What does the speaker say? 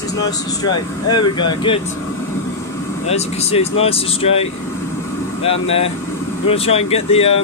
It's nice and straight. There we go, good. As you can see, it's nice and straight down there. I'm going to try and get the